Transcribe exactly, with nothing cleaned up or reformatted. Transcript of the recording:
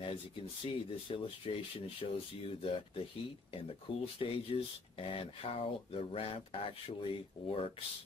As you can see, this illustration shows you the, the heat and the cool stages and how the ramp actually works.